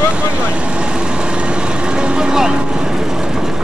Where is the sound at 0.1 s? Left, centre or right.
Right.